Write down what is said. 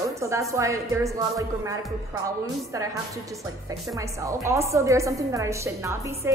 So that's why there's a lot of like grammatical problems that I have to just like fix it myself. Also, there's something that I should not be saying.